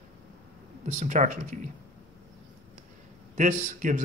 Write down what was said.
The subtraction key. This gives